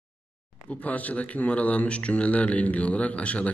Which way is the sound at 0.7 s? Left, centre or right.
Left.